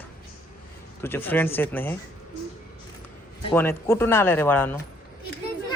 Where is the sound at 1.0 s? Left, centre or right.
Centre.